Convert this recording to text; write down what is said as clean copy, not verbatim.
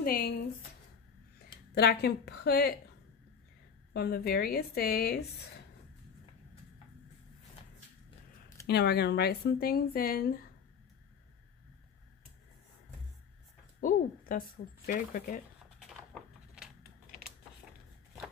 Things that I can put on the various days. You know, we're gonna write some things in. Ooh, that's very crooked.